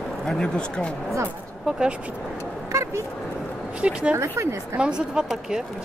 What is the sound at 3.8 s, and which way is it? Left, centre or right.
Speech, right.